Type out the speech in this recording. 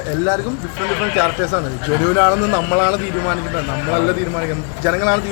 എല്ലാവർക്കും different different ക്യാരക്ടേഴ്സാണ്. Genuine ആണെന്ന് നമ്മളാണ് തീരുമാനിക്കുന്നത്, നമ്മളല്ല തീരുമാനിക്കുന്നത്, ജനങ്ങളാണ്.